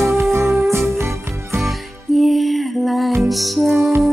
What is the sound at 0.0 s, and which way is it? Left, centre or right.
Music, right.